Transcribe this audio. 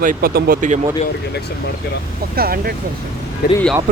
29ಕ್ಕೆ ಮೋದಿ ಅವ್ರಿಗೆ ಎಲೆಕ್ಷನ್ ಮಾಡ್ತೀರಾ? ಪಕ್ಕ, 100%. ಬರೀ.